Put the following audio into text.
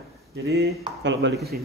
Jadi kalau balik ke sini.